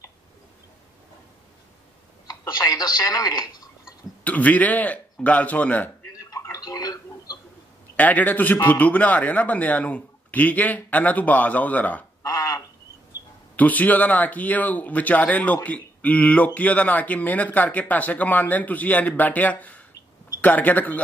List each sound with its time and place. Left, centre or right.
2.2 s telephone: left
4.2 s speech: centre
6.1 s a sound: left
7.9 s speech: left
12.2 s frog: left
13.6 s speech: left